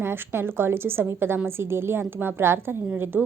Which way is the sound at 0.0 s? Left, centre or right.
Right.